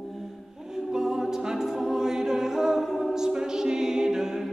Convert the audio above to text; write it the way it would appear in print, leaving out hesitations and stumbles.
Gott hat Freude uns beschieden.